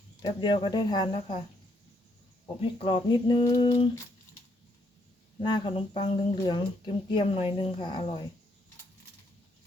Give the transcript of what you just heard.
แป๊บเดียวก็ได้ทานแล้วค่ะ อบให้กรอบนิดนึง หน้าขนมปังเหลืองๆเกรียมๆหน่อยนึงค่ะ อร่อย